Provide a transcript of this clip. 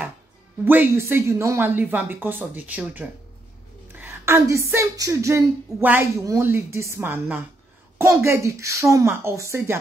Where you say you no wan leave am because of the children. And the same children why you won't leave this man now, can't get the trauma of say their